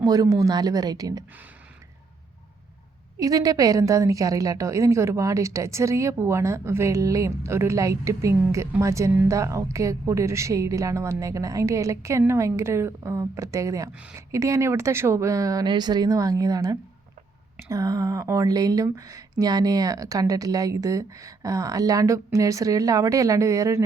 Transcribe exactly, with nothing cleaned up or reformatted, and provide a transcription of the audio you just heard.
ഒരു മൂന്നാല് വെറൈറ്റി ഉണ്ട്. ഇതിന്റെ പേരെന്താണെന്ന് എനിക്കറിയില്ല കേട്ടോ. ഇതെനിക്ക് ഒരുപാട് ഇഷ്ടമായി. ചെറിയ പൂവാണ്, വെള്ളയും ഒരു light pink magenta ഒക്കെ കൂടിയൊരു ഷെയ്ഡിലാണ് വന്നേക്കുന്നത്. അതിന്റെ ഇലയ്ക്ക് തന്നെ ഭയങ്കര ഒരു പ്രത്യേകതയാണ്. ഇത് ഞാൻ ഇവിടുത്തെ ഷോപ്പ് നഴ്സറിയിൽ നിന്ന് വാങ്ങിയതാണ്. ഓൺലൈനിലും ഞാൻ കണ്ടിട്ടില്ല ഇത്. അല്ലാണ്ട് നഴ്സറികളിൽ അവിടെ അല്ലാണ്ട് വേറൊരു.